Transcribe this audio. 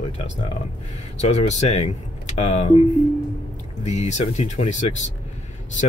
Test that on. So as I was saying, the 1726.